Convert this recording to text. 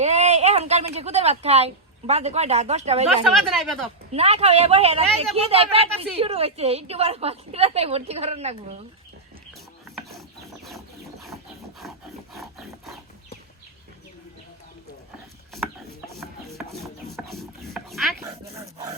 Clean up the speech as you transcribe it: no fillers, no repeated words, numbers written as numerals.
এই এখনকার মানুষ কুদের ভাত খায়? বাজে কয়টা? 10টা বাজে। 10টা বাজে নাই বেদব। না খাও এ বহে রাখছে, এই যে কি দেয় পেট শুরু হয়েছে, একটু বড় হসপিটালে ভর্তি করার লাগবো।